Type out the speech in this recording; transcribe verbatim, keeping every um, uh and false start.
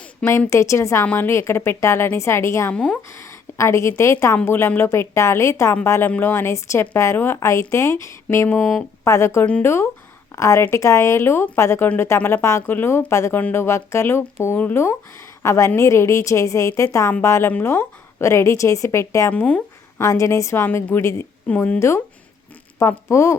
మేము తెచ్చిన సామాన్లు ఎక్కడ పెట్టాలనేసి అడిగాము. అడిగితే తాంబూలంలో పెట్టాలి, తాంబాలంలో అనేసి చెప్పారు. అయితే మేము పదకొండు అరటికాయలు, పదకొండు తమలపాకులు, పదకొండు వక్కలు, పూలు అవన్నీ రెడీ చేసి అయితే తాంబాలంలో రెడీ చేసి పెట్టాము. ఆంజనేయ స్వామి గుడి ముందు పప్పు.